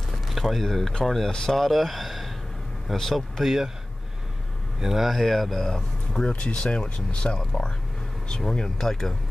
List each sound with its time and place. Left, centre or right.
0.3 s speech: centre
1.3 s speech: left
1.6 s speech: centre
3.4 s speech: centre
4.8 s speech: centre
5.1 s speech: centre
5.6 s speech: centre
6.2 s speech: left
8.4 s speech: centre